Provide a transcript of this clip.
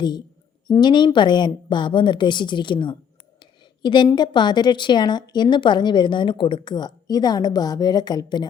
ഇങ്ങനെയും പറയാൻ ബാബ നിർദ്ദേശിച്ചിരിക്കുന്നു. ഇതെന്റെ പാദരക്ഷയാണ് എന്ന് പറഞ്ഞു വരുന്നവന് കൊടുക്കുക. ഇതാണ് ബാബയുടെ കൽപ്പന.